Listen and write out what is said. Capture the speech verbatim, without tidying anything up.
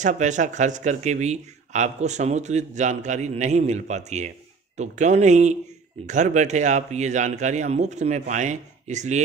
अच्छा पैसा खर्च करके भी आपको समुचित जानकारी नहीं मिल पाती है। तो क्यों नहीं घर बैठे आप ये जानकारियाँ मुफ्त में पाएँ। इसलिए।